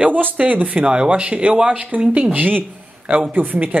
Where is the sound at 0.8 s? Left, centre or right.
Right.